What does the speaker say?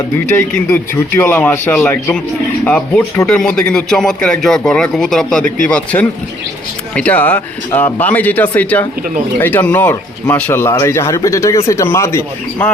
দুইটাই কিন্তু ঝুটিওয়ালা মাশাআল্লাহ, একদম বোট ঠোঁটের মধ্যে কিন্তু চমৎকার এক জোড়া গররা কবুতর আপনারা দেখতেই পাচ্ছেন। এটা বামে যেটা আছে এটা নর মাশাআল্লাহ। আর এই যে হাড়িপে যেটা গেছে এটা মাদি।